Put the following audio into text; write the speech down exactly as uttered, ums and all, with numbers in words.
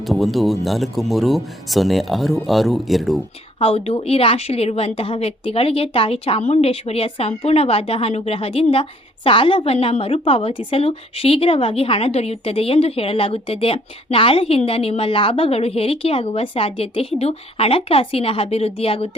ಒಂದು ನಾಲ್ಕು ಮೂರು ಸೊನ್ನೆ ಆರು ಆರು ಎರಡು. ಹೌದು, ಈ ರಾಶಿಯಲ್ಲಿರುವಂತಹ ವ್ಯಕ್ತಿಗಳಿಗೆ ತಾಯಿ ಚಾಮುಂಡೇಶ್ವರಿಯ ಸಂಪೂರ್ಣವಾದ ಅನುಗ್ರಹದಿಂದ ಸಾಲವನ್ನು ಮರುಪಾವತಿಸಲು ಶೀಘ್ರವಾಗಿ ಹಣ ದೊರೆಯುತ್ತದೆ ಎಂದು ಹೇಳಲಾಗುತ್ತದೆ. ನಾಳೆಯಿಂದ ನಿಮ್ಮ ಲಾಭಗಳು ಏರಿಕೆಯಾಗುವ ಸಾಧ್ಯತೆ ಇದ್ದು ಹಣಕಾಸಿನ ಅಭಿವೃದ್ಧಿಯಾಗುತ್ತದೆ.